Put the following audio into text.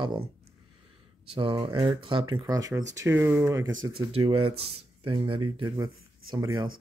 Problem. So Eric Clapton Crossroads 2, I guess it's a duets thing that he did with somebody else.